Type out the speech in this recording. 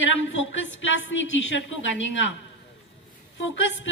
Jerang Focus Plus-ni T-shirt-ko ganenga. Focus.